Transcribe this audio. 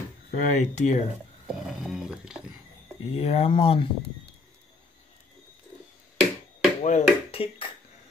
Right here. Yeah, man. Well thick.